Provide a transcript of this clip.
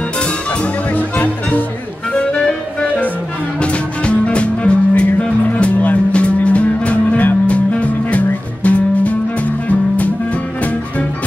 I wonder where she got those shoes.